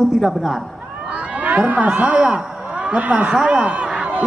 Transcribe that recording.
Tidak benar. Karena saya.